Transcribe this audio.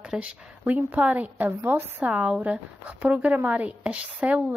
Limparem a vossa aura, reprogramarem as células.